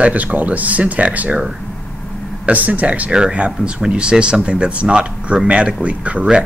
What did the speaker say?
Type is called a syntax error. A syntax error happens when you say something that's not grammatically correct.